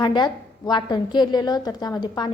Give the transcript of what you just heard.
भांड्यात वाटण केलेलं, तर त्यामध्ये पाणी.